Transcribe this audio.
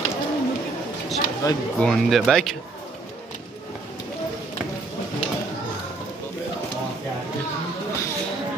چقدر گنده بک.